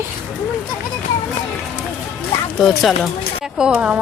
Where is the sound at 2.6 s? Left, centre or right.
Centre.